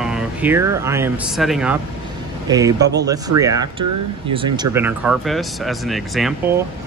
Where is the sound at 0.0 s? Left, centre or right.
Centre.